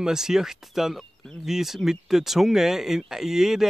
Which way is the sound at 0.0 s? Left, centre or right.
Centre.